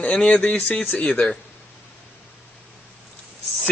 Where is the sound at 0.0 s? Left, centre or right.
Centre.